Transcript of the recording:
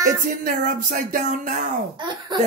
It's in there upside down now.